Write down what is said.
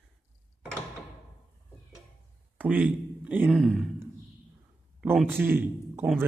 Puis une lentille.